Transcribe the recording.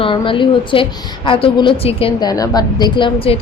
Normally হচ্ছে এতগুলো chicken দেয় না, বাট দেখলাম যে।